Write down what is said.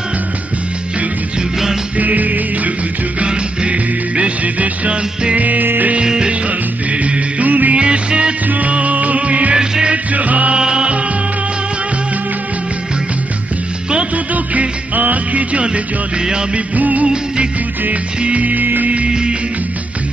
যুগ যুগান্তে, যুগ যুগান্তে, দেশে দেশান্তে, দেশে দেশান্তে, তুমি এসেছো, তুমি এসেছো। কত দুঃখে আখি জলে জলে আমি মুক্তি খুঁজেছি।